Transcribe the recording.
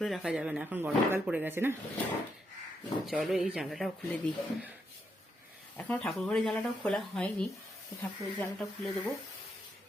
রাখা যাবে না, এখন গরমকাল পড়ে গেছে না। চলো এই জানলাটাও খুলে দিই। এখনো ঠাকুর ঘরের জানলাটাও খোলা হয়নি, তো ঠাকুরের জানলাটা খুলে দেবো।